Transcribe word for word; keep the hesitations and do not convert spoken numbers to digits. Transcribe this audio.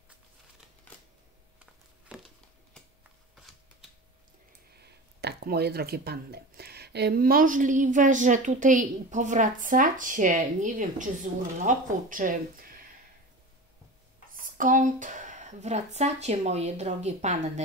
Tak, moje drogie panny. Możliwe, że tutaj powracacie, nie wiem, czy z urlopu, czy skąd wracacie, moje drogie panny.